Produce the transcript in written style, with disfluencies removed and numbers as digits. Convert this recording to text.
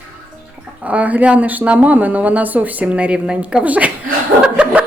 А глянеш на мамину, вона зовсім не рівненька вже.